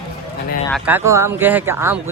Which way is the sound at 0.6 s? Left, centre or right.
Centre.